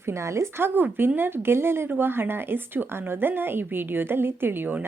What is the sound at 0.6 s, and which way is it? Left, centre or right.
Speech, right.